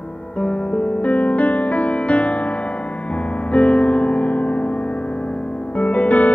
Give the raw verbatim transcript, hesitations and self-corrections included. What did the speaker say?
(no speech)